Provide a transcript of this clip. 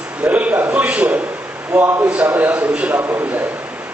Level का जो issue है वो आपको इंशाल्लाह यहाँ सोल्यूशन आपको मिल जाएगा।